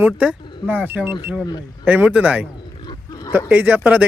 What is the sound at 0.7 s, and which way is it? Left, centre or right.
Speech, right.